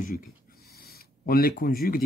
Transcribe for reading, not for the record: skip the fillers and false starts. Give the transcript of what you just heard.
On les conjugue.